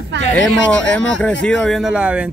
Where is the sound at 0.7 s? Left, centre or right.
Centre.